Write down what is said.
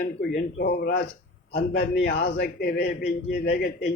కు ఇంట్రో వ్రాసి అందరినీ ఆసక్తి రేపించి రేగెత్తించారు.